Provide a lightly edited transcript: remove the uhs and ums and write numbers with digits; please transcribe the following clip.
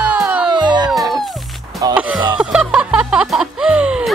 Oh, that was awesome.